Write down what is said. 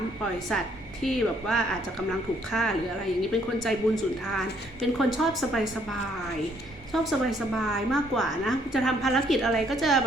ปล่อยสัตว์ที่แบบว่าอาจจะกำลังถูกฆ่าหรืออะไรอย่างนี้เป็นคนใจบุญสุนทาน เป็นคนชอบสบายๆชอบสบายๆมากกว่านะ จะทำภารกิจอะไรก็จะ